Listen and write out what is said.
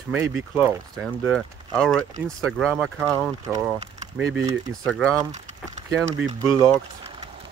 May be closed, and our Instagram account or maybe Instagram can be blocked.